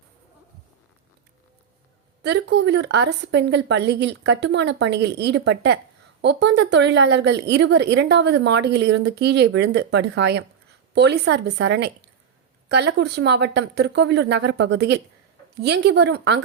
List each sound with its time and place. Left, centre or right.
2.2 s a woman's voice: right